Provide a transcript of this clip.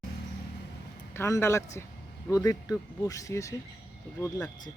ঠান্ডা লাগছে, রোদে একটু বসছি এসে, রোদ লাগছে।